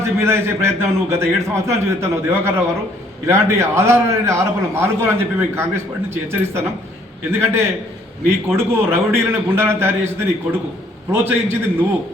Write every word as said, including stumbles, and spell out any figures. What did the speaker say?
మీద వేసే ప్రయత్నం నువ్వు గత ఏడు సంవత్సరాలు చేస్తున్నావు. దివాకర్ రావు గారు, ఇలాంటి ఆధారమైన ఆరోపణలు మానుకోవాలని చెప్పి మేము కాంగ్రెస్ పార్టీ నుంచి హెచ్చరిస్తున్నాం. ఎందుకంటే నీ కొడుకు రౌడీలను గుండాలను తయారు చేసింది నీ కొడుకు, ప్రోత్సహించింది నువ్వు.